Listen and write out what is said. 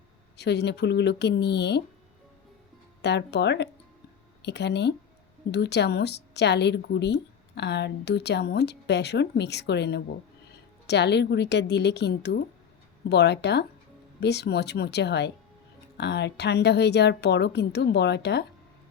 সজনে ফুলগুলোকে নিয়ে তারপর এখানে 2 চামচ চালের গুঁড়ি আর 2 চামচ বেসন মিক্স করে নেব। চালের গুঁড়িটা দিলে কিন্তু বড়াটা বেশ মচমচে হয়, আর ঠান্ডা হয়ে যাওয়ার পরও কিন্তু বড়াটা।